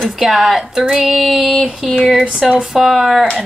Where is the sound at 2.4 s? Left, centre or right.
Centre.